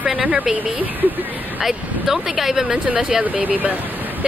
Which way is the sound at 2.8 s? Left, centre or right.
Right.